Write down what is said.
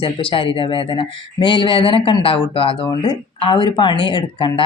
ചിലപ്പോൾ ശരീരവേദന, മേൽവേദന ഒക്കെ ഉണ്ടാവും കേട്ടോ. അതുകൊണ്ട് ആ ഒരു പണി എടുക്കണ്ട.